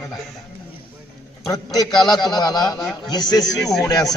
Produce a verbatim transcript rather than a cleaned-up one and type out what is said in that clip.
प्रत्येकाला तुम्हाला यशस्वी होण्यासाठी.